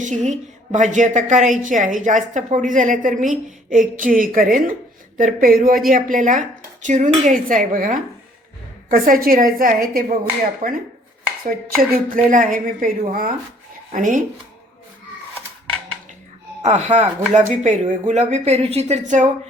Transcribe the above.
अशी ही भाजी आता करायची आहे. जास्त फोडी झाल्या तर मी एकचीही करेन. तर पेरू आधी आपल्याला चिरून घ्यायचा आहे. बघा कसा चिरायचा आहे ते बघूया आपण. स्वच्छ धुतलेला आहे मी पेरू हा. आणि हा गुलाबी पेरू आहे. गुलाबी पेरूची तर चव.